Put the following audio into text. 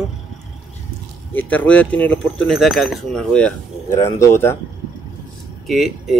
Y esta rueda tiene los portones de acá, que son una rueda grandota, que